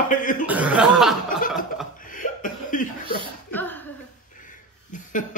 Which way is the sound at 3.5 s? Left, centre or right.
Centre.